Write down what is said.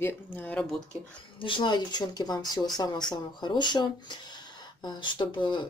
Работки. Желаю, девчонки, вам всего самого-самого хорошего, чтобы